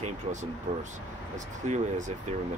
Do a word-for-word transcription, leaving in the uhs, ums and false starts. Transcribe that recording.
Came to us in bursts, as clearly as if they were in the.